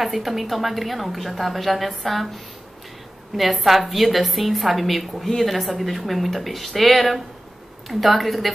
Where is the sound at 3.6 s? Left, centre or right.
Centre.